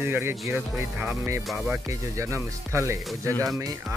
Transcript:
छत्तीसगढ़ के गिरौदपुरी धाम में बाबा के जो जन्म स्थल है, वो जगह में।